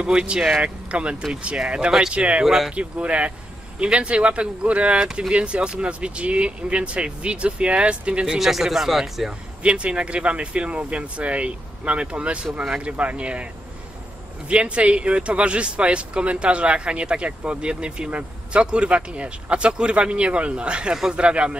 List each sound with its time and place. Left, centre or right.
0.0 s speech: centre
1.9 s speech: centre
2.1 s speech: right
2.4 s speech: centre
2.7 s speech: right
8.3 s speech: centre
9.6 s speech: right
14.5 s speech: right